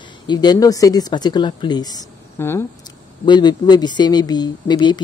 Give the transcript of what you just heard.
If they know say this particular place, wey be say maybe.